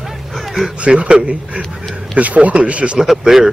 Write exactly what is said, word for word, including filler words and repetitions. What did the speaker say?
See what I mean? His form is just not there.